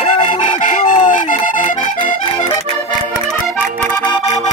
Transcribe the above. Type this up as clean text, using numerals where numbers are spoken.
É borrachões!